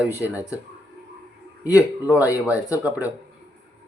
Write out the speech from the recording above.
विषय नाही. चल ये लोळा, ये बाहेर, चल कपड्यावर.